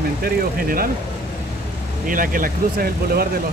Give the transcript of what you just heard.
Cementerio General, y la que la cruza es el Boulevard de los